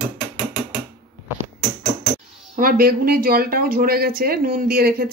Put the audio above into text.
আমার বেগুনের জলটাও ঝরে গেছে, নুন দিয়ে রেখেছি।